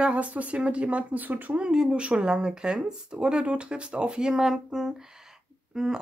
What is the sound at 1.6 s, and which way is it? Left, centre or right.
Speech, centre.